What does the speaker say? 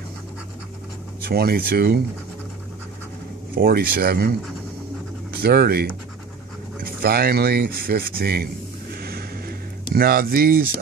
22, 47, 30, and finally 15. Now these